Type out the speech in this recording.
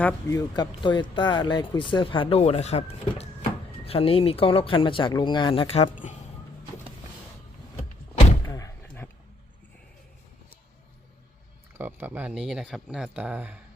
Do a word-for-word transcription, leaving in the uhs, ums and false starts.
ครับอยู่กับ Toyota Land Cruiser Prado นะครับ คันนี้มีกล้องรอบคันมาจากโรงงานนะครับ อ่านะครับ ก็ประมาณนี้นะครับหน้าตา